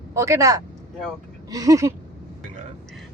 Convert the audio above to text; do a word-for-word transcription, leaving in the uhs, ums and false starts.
ఓకేనా? Yeah, okay.